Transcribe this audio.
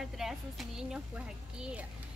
Trae a sus niños pues aquí.